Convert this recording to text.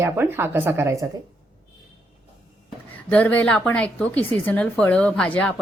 आपण हा कसा करायचा ते. दरवेळेला आपण ऐकतो की सीझनल फळं, भाज्या आपण.